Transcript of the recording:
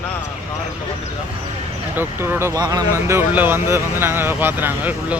டாக்டரோட வாகனம் வந்து உள்ளே வந்ததை வந்து நாங்கள் பார்த்துனாங்க. உள்ளே.